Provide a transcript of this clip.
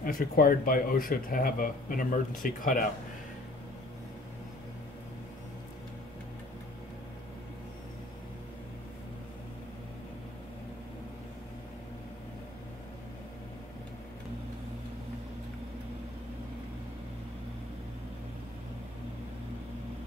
As required by OSHA to have an emergency cutout.